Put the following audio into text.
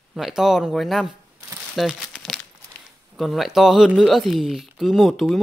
Loại to đóng gói 5. Đây. Còn loại to hơn nữa thì cứ một túi.